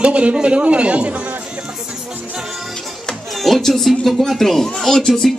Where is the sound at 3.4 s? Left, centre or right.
Centre.